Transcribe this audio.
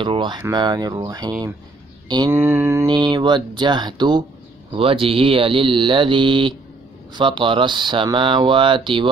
الرحمن الرحيم. إني وجهت وجهي للذي فطر السماوات.